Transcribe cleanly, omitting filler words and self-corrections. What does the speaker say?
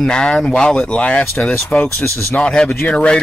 9 while it lasts. Now this, folks, this does not have a generator.